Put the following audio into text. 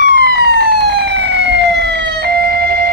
(no speech)